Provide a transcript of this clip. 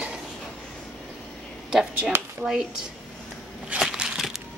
Def Jam Flight.